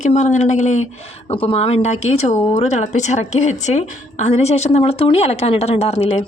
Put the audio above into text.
ശരിക്കും പറഞ്ഞിട്ടുണ്ടെങ്കിൽ ഉപ്പുമാവ് ഉണ്ടാക്കി ചോറ് തിളപ്പിച്ചിറക്കി വെച്ച് അതിനുശേഷം നമ്മൾ തുണി അലക്കാനിട്ടിട്ടുണ്ടായിരുന്നില്ലേ.